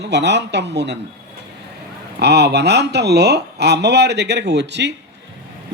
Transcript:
వనాంతమ్మునన్. ఆ వనాంతంలో ఆ అమ్మవారి దగ్గరకు వచ్చి.